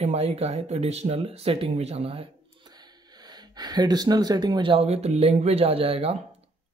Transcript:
MI का है तो एडिशनल सेटिंग में जाना है। एडिशनल सेटिंग में जाओगे तो लैंग्वेज आ जाएगा।